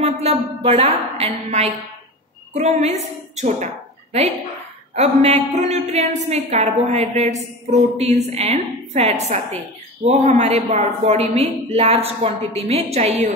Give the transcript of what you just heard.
मतलब बड़ा and micro means छोटा, राइट। अब मैक्रोन्यूट्रिएंट्स में carbohydrates, proteins and fats आते हैं, वो हमारे बॉडी में लार्ज क्वांटिटी में चाहिए।